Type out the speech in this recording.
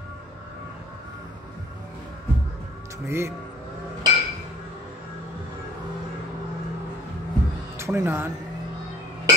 28, 29.